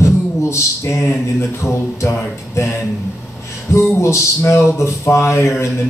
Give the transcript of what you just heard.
Who will stand in the cold dark then? Who will smell the fire in the